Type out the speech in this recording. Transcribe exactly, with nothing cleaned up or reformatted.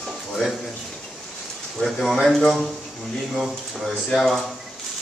Por este, por este momento, muy lindo, lo deseaba.